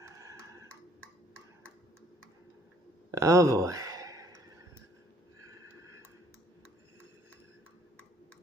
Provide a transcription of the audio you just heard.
Oh boy.